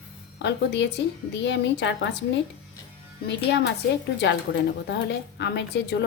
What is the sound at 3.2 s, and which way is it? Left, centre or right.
Speech, left.